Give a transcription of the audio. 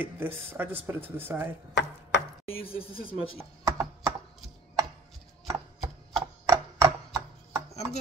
This, I just put it to the side. I use this. This is much easier. I'm